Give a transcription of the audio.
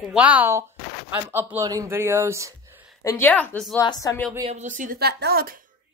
While I'm uploading videos. And yeah, this is the last time you'll be able to see the fat dog.